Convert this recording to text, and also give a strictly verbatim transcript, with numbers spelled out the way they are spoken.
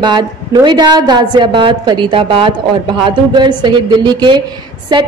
बाद नोएडा, गाजियाबाद, फरीदाबाद और बहादुरगढ़ सहित दिल्ली के सेक्टर।